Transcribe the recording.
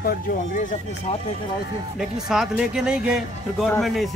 पर जो अंग्रेज अपने साथ लेकर आए थे, लेकिन साथ लेके नहीं गए, फिर गवर्नमेंट ने।